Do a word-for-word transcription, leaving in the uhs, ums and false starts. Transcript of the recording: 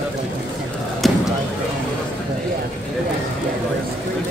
Yeah, yeah, yeah.